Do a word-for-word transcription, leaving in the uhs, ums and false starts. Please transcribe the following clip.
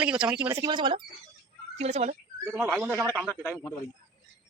কি করছো? আমাকে কি বলেছে, কি বলেছে বলো, কি বলেছে বলো? তোমার ভাই বোনরা এসে আমার কামড়াচ্ছে, তাই আমি ঘুমাতে পারিনি।